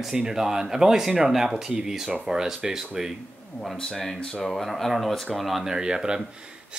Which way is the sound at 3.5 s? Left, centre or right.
Centre.